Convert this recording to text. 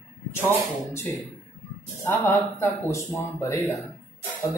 6 ઓમ છે. આ વાહકતા કોષમાં ભરેલા.